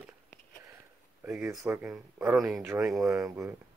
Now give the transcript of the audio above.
I get fucking, I don't even drink wine, but.